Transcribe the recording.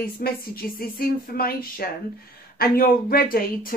These messages, this information, and you're ready to